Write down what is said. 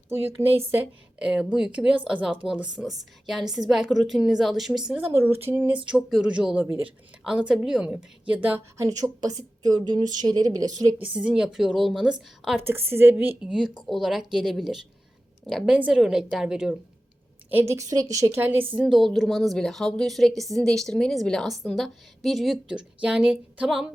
Bu yük neyse bu yükü biraz azaltmalısınız. Yani siz belki rutininize alışmışsınız ama rutininiz çok yorucu olabilir. Anlatabiliyor muyum? Ya da hani çok basit gördüğünüz şeyleri bile sürekli sizin yapıyor olmanız artık size bir yük olarak gelebilir. Ya benzer örnekler veriyorum. Evdeki sürekli şekerliği sizin doldurmanız bile, havluyu sürekli sizin değiştirmeniz bile aslında bir yüktür. Yani tamam.